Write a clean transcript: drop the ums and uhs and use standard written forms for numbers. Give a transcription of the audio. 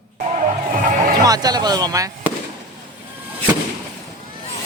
சும்மா அச்சாலே போதும் மாமா.